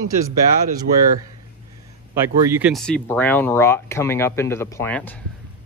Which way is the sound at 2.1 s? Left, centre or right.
Centre.